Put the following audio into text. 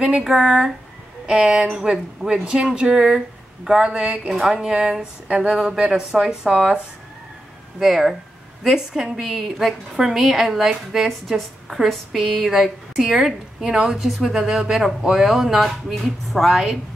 Vinegar and with ginger, garlic and onions, a little bit of soy sauce there. This can be, like, for me, I like this just crispy, like seared, you know, just with a little bit of oil, not really fried.